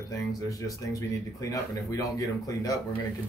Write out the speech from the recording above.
Things. There's just things we need to clean up, and if we don't get them cleaned up, we're going to